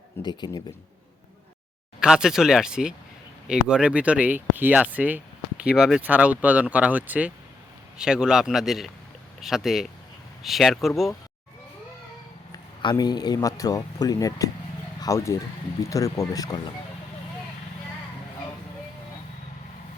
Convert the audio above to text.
দেখে নেবেন। কাছে চলে আসছি। এই ঘরের ভিতরে কি আছে, কিভাবে চারা উৎপাদন করা হচ্ছে সেগুলো আপনাদের সাথে শেয়ার করব। আমি এইমাত্র পলিনেট হাউজের ভিতরে প্রবেশ করলাম।